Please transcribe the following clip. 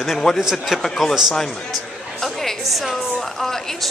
And then what is a typical assignment? Okay, so each